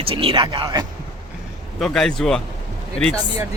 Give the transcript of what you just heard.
ચીની રાગ આવે. તો ગાઈસ, જુઓ રિક્સ.